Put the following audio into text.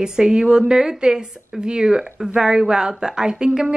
So you will know this view very well, but I think I'm